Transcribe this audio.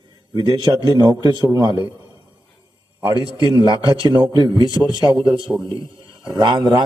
विदेशातली नोकरी सोडून आले. 2.5-3 लाखाची नोकरी 20 वर्ष अगोदर सोडली. रान रान.